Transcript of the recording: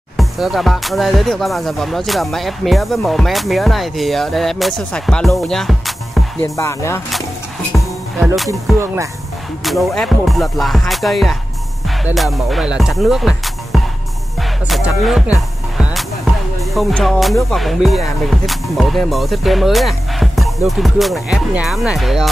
Thưa các bạn, hôm nay giới thiệu các bạn sản phẩm đó chính là máy ép mía. Với mẫu máy ép mía này thì đây là ép mía siêu sạch ba lô nhá, liền bản nhá. Đây là lô kim cương này, lô ép một lượt là 2 cây này. Đây là mẫu này là chắn nước này, nó sẽ chắn nước nha. Đấy. Không cho nước vào vòng bi này, mình mẫu thiết kế mới này. Lô kim cương này, ép nhám này để.